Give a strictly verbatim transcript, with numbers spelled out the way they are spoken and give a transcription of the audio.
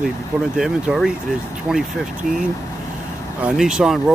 Be put into inventory. It is the twenty fifteen uh, Nissan Rogue.